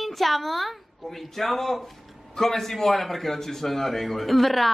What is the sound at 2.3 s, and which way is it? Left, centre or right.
A man's voice, centre.